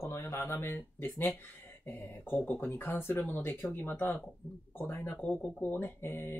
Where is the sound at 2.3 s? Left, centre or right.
Left.